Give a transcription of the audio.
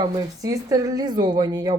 Ми всі стерилізовані. Я